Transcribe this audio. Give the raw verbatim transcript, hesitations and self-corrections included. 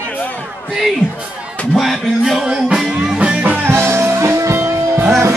Be wiping your weary eyes. All right.